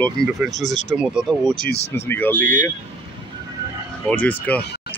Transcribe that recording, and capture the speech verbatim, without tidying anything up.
Locking differential system होता था वो चीज़ इसमें से निकाल दी गई है। और जो इसका।